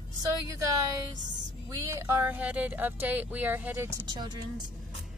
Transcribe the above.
So you guys, we are headed, update, we are headed to Children's.